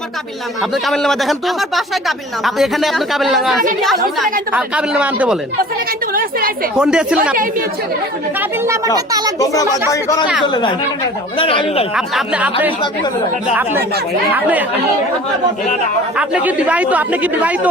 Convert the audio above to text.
আপনার কাবিল নামা দেখান তো। আমার বাসায় কাবিল নামা। আপনি এখানে আপনার কাবিল নামা আছে? আর কাবিল নামা আনতে বলেন। ফোন দিয়েছিলেন আপনি? কাবিল নামাটা তালাক তোমরা বাদ বাকি করো, আমি চলে যাই। না, না, আমি যাই। আপনি আপনি আপনি আপনি আপনি কি বিবাহিত? আপনি কি বিবাহিত?